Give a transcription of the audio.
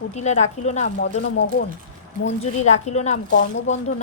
কুটিলা রাখিল নাম মদনমোহন, মঞ্জুরি রাখিল নাম কর্মবন্ধ।